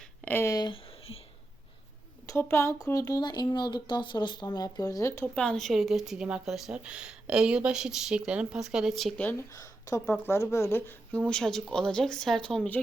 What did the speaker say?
Toprağın kuruduğuna emin olduktan sonra sulama yapıyoruz dedi. Toprağını şöyle göstereyim arkadaşlar. Yılbaşı çiçeklerinin, paskalya çiçeklerinin toprakları böyle yumuşacık olacak, sert olmayacak.